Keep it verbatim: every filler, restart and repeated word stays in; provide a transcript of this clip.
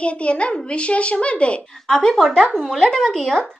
තියෙන විශේෂම දේ. අපි පොඩ්ඩක් මුලටම ගියොත්.